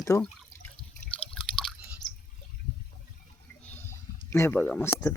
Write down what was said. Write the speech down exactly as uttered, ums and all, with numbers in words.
तो. हे बघा मस्त.